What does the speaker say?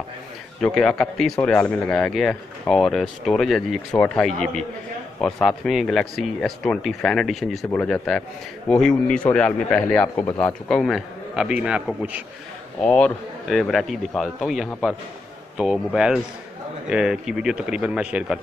जो कि 3100 रियाल में लगाया गया है और स्टोरेज है जी 128 GB और साथ में गलेक्सी S20 fan edition जिसे बोला जाता है, वही 1900 रियाल में पहले आपको बता चुका हूँ मैं। अभी मैं आपको कुछ और वैरायटी दिखा देता हूँ यहाँ पर। तो मोबाइल की वीडियो तकरीबन मैं शेयर कर।